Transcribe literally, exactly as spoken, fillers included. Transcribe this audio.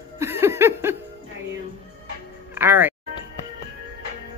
I am. All right.